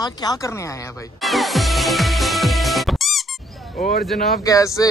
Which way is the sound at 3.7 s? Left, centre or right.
Left.